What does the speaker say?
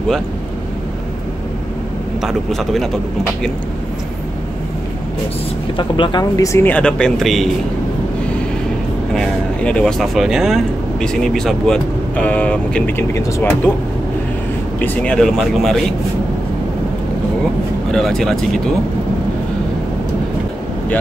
Entah 21 in atau 24 in. Terus kita ke belakang, di sini ada pantry. Nah, ini ada wastafelnya. Di sini bisa buat mungkin bikin-bikin sesuatu. Di sini ada lemari-lemari. Tuh, ada laci-laci gitu. Di